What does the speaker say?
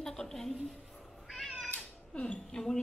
Takut. Yang.